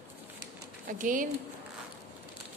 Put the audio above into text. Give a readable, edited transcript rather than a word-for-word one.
Again.